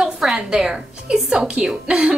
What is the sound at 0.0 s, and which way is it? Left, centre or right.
A woman's voice, centre.